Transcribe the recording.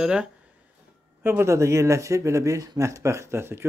Və burada da yerləşir belə bir mətbəx hissəsi.